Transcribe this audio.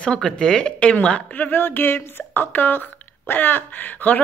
Son côté, et moi, je vais aux Games, encore. Voilà.